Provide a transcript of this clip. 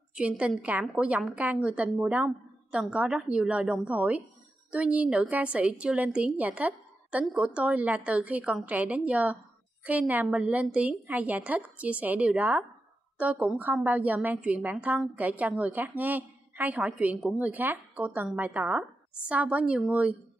Chuyện tình cảm của giọng ca Người tình mùa đông từng có rất nhiều lời đồn thổi. Tuy nhiên, nữ ca sĩ chưa lên tiếng giải thích. Tính của tôi là từ khi còn trẻ đến giờ, khi nào mình lên tiếng hay giải thích, chia sẻ điều đó. Tôi cũng không bao giờ mang chuyện bản thân kể cho người khác nghe hay hỏi chuyện của người khác, cô từng bày tỏ. So với nhiều người,